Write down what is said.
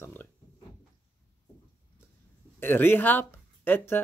Со мной. Rehab – это